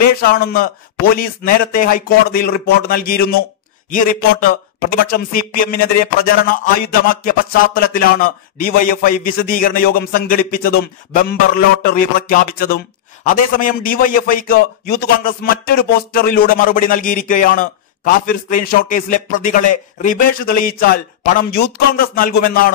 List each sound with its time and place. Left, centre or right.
0.0 s a man's voice: left